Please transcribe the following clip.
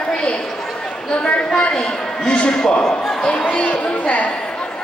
Referee, number 20, 20번 Avery Lucas.